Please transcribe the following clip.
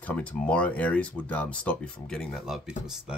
Coming tomorrow, Aries, would stop you from getting that love, because